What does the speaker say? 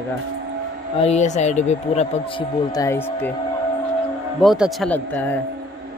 और ये साइड भी पूरा पक्षी बोलता है इस पे, बहुत अच्छा लगता है।